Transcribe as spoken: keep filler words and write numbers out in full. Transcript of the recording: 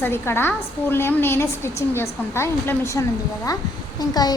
ఇక్కడ school name నేనే stitching చేసుకుంటా, ఇంట్లో మిషన్ ఉంది కదా. ఇంకా.